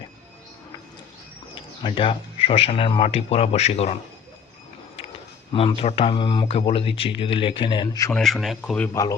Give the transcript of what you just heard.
এটা শ্মশানের মাটি পোড়া বশীকরণ। মন্ত্রটা আমি মুখে বলে দিচ্ছি, যদি লিখে নেন শুনে শুনে খুবই ভালো।